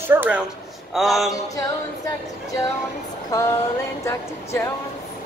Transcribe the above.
Short Round. Dr. Jones, Dr. Jones, calling Dr. Jones.